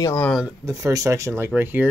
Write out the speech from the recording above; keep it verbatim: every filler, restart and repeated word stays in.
On the first section, like right here.